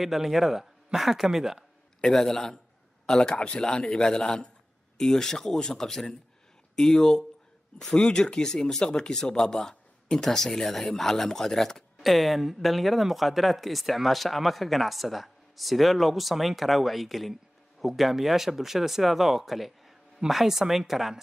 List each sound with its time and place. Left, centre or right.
0.0 s speech: centre
2.0 s speech: centre